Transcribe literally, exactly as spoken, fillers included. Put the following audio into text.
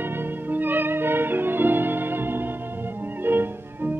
(no speech)